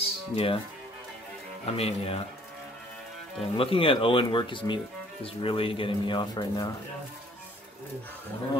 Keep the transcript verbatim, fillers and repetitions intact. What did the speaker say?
Yeah. I mean, yeah. Dang, looking at Owen work is me is really getting me off right now. Yeah. Oh.